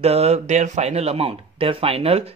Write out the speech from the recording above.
their final amount, their final